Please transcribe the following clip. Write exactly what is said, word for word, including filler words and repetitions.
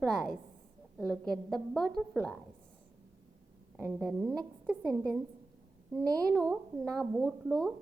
Look at the butterflies. And the next sentence, నేను నా బూట్లు.